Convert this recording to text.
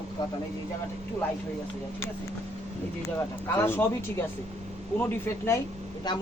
কাতান। এই যে এই জায়গাটা একটু লাইট হয়ে গেছে, ঠিক আছে? এই যে জায়গাটা, কালার সবই ঠিক আছে, কোনো ডিফেক্ট নাই। এটা।